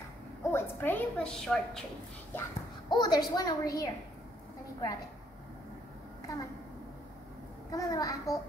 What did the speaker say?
Oh, it's pretty of a short tree. Yeah. Oh, there's one over here. Let me grab it. Come on. Come on, little apple.